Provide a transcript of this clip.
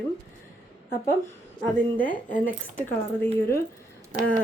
അപ്പം അതിന്റെ next colour ഈ ഒരു.